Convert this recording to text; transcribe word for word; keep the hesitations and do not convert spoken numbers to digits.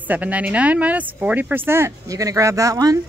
seven ninety-nine minus forty percent. You gonna grab that one?